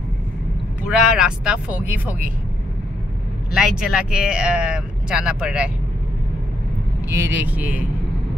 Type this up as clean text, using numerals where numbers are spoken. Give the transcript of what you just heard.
पूरा रास्ता foggy foggy, light जला के जाना पड़ रहा है। ये देखिए।